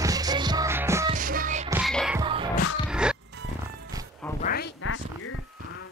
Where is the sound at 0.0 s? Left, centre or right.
Centre.